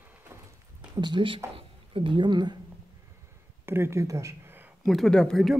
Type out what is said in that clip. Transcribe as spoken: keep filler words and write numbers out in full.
Вот здесь подъем на третий этаж. Мы туда пойдем.